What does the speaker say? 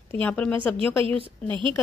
तो यहाँ पर मैं सब्जियों का यूज़ नहीं कर।